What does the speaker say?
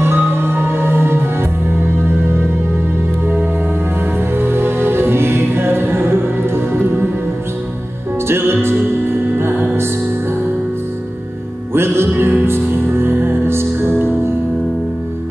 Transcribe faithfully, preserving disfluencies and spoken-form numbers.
He had heard the rumors, still it took him by surprise when the news came that his company.